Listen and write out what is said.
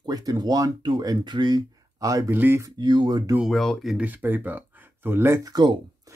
Question 1, 2, and 3. I believe you will do well in this paper. So let's go.